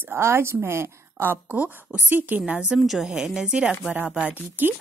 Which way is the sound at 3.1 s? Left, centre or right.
Centre.